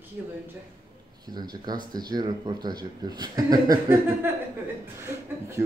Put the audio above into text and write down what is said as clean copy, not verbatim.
2 yıl önce. 2 yıl önce gazeteciye röportaj yapıyorum. Evet. 2 yıl.